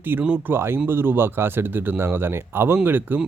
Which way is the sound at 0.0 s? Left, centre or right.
Right.